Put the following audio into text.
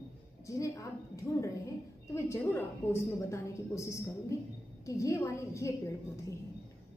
जिन्हें आप ढूंढ रहे हैं, तो मैं ज़रूर आपको उसमें बताने की कोशिश करूँगी कि ये वाले ये पेड़ पौधे हैं।